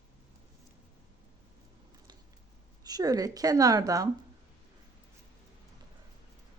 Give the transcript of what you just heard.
Şöyle kenardan.